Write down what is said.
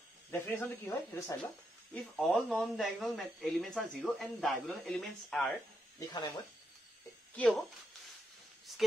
ডেফিনেশ্যনটো কি হয় সেইটো চাই লোৱা। If all non diagonal elements are zero and diagonal elements are, লিখা নাই মই, কি হ'ব?